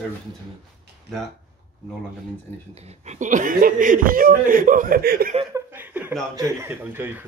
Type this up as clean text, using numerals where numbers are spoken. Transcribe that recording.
Everything to me. That no longer means anything to me. No, I'm joking, I'm joking.